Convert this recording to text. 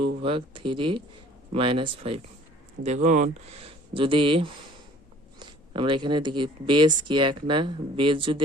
2 ভাগ 3 মাইনাস 5। দেখুন, যদি আমরা এখানে দেখি বেস কি এক না, বেস যদি